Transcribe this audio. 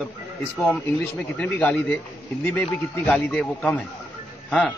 इसको हम इंग्लिश में कितनी भी गाली दे, हिंदी में भी कितनी गाली दे, वो कम है। हाँ।